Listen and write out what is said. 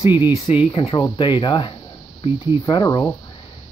CDC, Control Data, BT Federal.